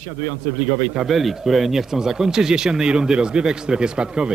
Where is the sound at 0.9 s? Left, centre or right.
Centre.